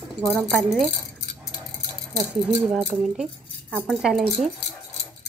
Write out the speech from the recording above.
ଗରମ ପାନିରେ ସିଝିଯିବା ଅଟୋମେଟିକ୍। ଆପଣ ଚାହିଁଲେ ଏଇଠି।